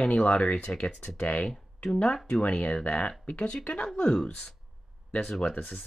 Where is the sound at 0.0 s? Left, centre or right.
Left.